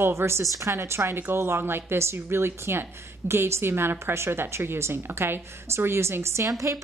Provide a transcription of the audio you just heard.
Versus kind of trying to go along like this, you really can't gauge the amount of pressure that you're using, okay? So we're using sandpaper.